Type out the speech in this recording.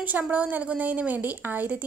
ശമ്പളവും നൽകുന്നതിന് വേണ്ടി ആയിരത്തി